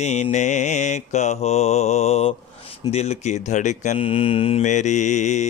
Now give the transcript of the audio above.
मदीने का हो, दिल की धड़कन मेरी।